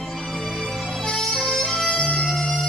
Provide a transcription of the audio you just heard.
(no speech)